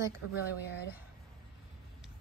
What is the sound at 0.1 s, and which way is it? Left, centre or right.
Speech, left.